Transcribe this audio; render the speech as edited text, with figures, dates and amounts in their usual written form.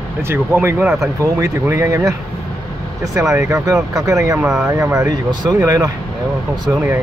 Địa chỉ của Quang Minh cũng là thành phố Mỹ, tỉnh Quảng Ninh anh em nhé. Chiếc xe này cam kết anh em là anh em mà đi chỉ có sướng như lên thôi. Nếu không sướng thì.